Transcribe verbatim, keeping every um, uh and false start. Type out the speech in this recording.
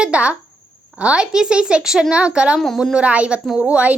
ವಿರುದ್ಧ IPC section ಕಲಂ ಮುನ್ನೂರ ಐವತ್ಮೂರು.